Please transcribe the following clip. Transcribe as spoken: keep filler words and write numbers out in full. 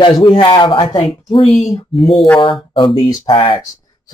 Guys, we have, I think, three more of these packs.